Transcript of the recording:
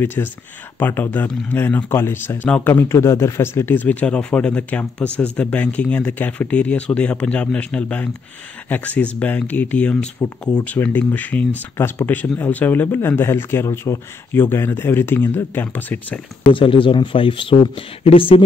Which is part of the college size. Now coming to the other facilities which are offered on the campus is the banking and the cafeteria. So they have Punjab National Bank, Axis Bank, ATMs, food courts, vending machines, transportation also available, and the healthcare also, yoga and everything in the campus itself. The salary is around 5. So it is similar.